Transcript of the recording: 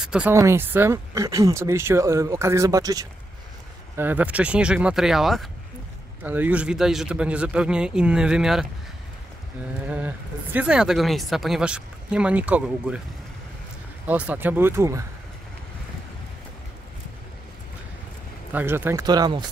To samo miejsce, co mieliście okazję zobaczyć we wcześniejszych materiałach, ale już widać, że to będzie zupełnie inny wymiar zwiedzenia tego miejsca, ponieważ nie ma nikogo u góry. A ostatnio były tłumy. Także ten, kto rano